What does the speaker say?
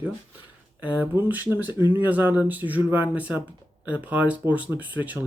Bunun dışında mesela ünlü yazarların işte Jules Verne mesela Paris borsasında bir süre çalışıyor.